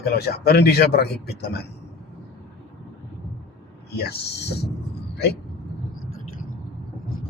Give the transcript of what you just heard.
Galaw siya. Pero hindi siya parang higpit naman. Yes. Okay? Diretso lang.